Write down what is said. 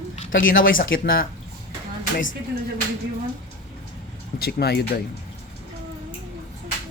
Kagina way sakit na. May Chick mayo day.